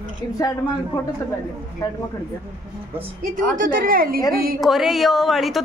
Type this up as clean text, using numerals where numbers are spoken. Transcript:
इब साइड में फोटो तो पहले साइड में खड़ जा। बस। इतनी तो तेरे ली भी। कोरे यो वाली तो।